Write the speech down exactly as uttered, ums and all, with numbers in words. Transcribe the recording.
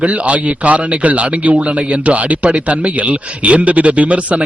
ஆகிய காரணிகள் அடங்கியுள்ளன என்ற அடிப்படை தன்மையில் எந்தவித விமர்சன.